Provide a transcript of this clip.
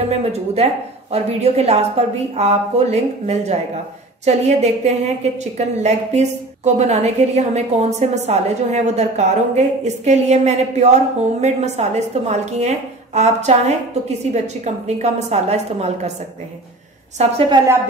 में मौजूद है और वीडियो के लास्ट पर भी आपको लिंक मिल जाएगा। चलिए देखते हैं कि chicken leg piece को बनाने के लिए हमें कौन से मसाले जो हैं वो दरकार होंगे। इसके लिए मैंने प्योर होममेड मसाले इस्तेमाल किए हैं। आप चाहें तो किसी भी अच्छी कंपनी का मसाला इस्तेमाल कर सकते हैं। सबसे पहले आप